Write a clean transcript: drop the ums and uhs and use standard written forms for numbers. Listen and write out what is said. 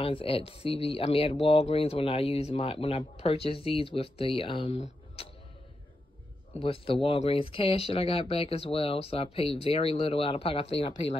At Walgreens when I purchased these with the Walgreens cash that I got back as well. So I paid very little out of pocket. I think I paid.